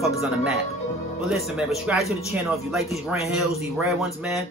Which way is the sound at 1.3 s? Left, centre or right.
Centre.